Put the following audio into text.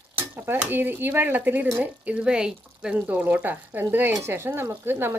അപ്പോൾ ഈ വെള്ളത്തിലിരുന്ന് ഇത് വെന്തോളൂ കേട്ടോ. വെന്ത് കഴിഞ്ഞ ശേഷം നമുക്ക് നമ്മൾ